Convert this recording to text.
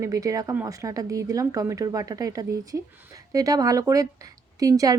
বেটে রাখা মশলাটা দিয়ে দিলাম, টমেটোর বাটাটা এটা দিয়েছি। তো এটা ভালো করে 3-4।